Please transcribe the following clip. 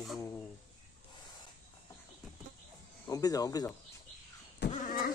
Ompi jao, ompi jao.